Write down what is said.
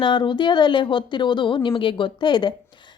ಹೃದಯದಲ್ಲೇ ಹೊತ್ತಿರುವುದು ನಿಮಗೆ ಗೊತ್ತೇ ಇದೆ.